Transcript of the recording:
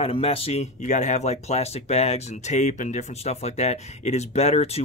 Kind of messy. You got to have like plastic bags and tape and different stuff like that. It is better to